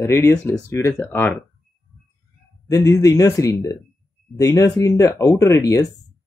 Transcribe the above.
Radius, let's read as R. Then this is the inner cylinder. The inner cylinder outer radius